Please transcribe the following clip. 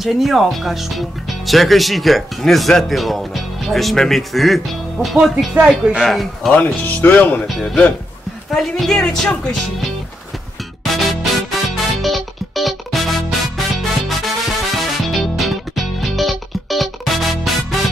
Që një javë ka shku. Qe kojshike, 20 t'i dhone. Veç me m'i kthy? Po po t'i kthej kojshi. Ani, qështu jam unë e ti e din. Faleminderit shumë kojshi.